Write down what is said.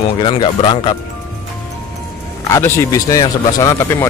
Kemungkinan nggak berangkat. Ada sih bisnya yang sebelah sana, tapi mau.